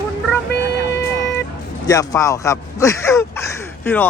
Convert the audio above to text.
คุณรมิต อย่าเฝ้าครับ พี่น้อง